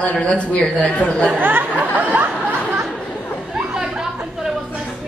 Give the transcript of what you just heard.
Letter. That's weird that I put a letter in there. You dug it up and thought it was last.